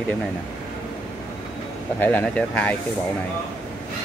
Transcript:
Cái điểm này nè, có thể là nó sẽ thay cái bộ này.